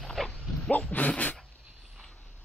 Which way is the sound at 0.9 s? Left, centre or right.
Left.